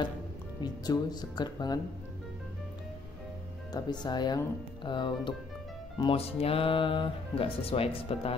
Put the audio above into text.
Hijau seger banget. Tapi sayang untuk mossnya nggak sesuai ekspektasi.